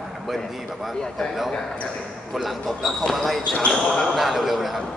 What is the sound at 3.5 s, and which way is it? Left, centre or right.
Speech, centre.